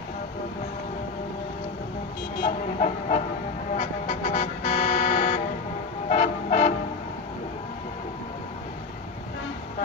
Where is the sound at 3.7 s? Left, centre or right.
Left.